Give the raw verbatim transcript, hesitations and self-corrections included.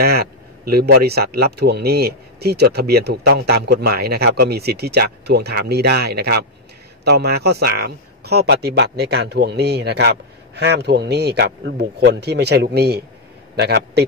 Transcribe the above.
นาจหรือบริษัทรับทวงหนี้ที่จดทะเบียนถูกต้องตามกฎหมายนะครับก็มีสิทธิ์ที่จะทวงถามหนี้ได้นะครับ ต่อมาข้อสามข้อปฏิบัติในการทวงหนี้นะครับห้ามทวงหนี้กับบุคคลที่ไม่ใช่ลูกหนี้ นะครับติด